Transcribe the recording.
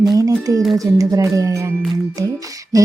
నేనైతే ఈరోజు ఎందుకు రెడీ అయ్యాను అంటే,